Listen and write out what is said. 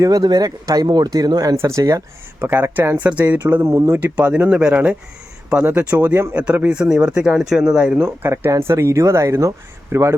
20 വരെ ടൈം കൊടുത്തിരുന്നു ആൻസർ ചെയ്യാൻ. അപ്പോൾ കറക്റ്റ് ആൻസർ ചെയ്തിട്ടുള്ളത് 311 പേരാണ്. അപ്പോൾ അന്നത്തെ ചോദ്യം എത്ര പീസ് നിവർത്തി കാണിച്ചു എന്നതായിരുന്നു. കറക്റ്റ് ആൻസർ 20 ആയിരുന്നു. ഒരുപാട്.